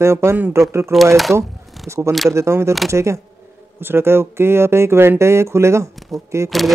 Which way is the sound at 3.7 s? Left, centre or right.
Right.